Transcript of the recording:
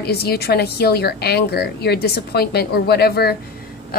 Is you trying to heal your anger, your disappointment, or whatever.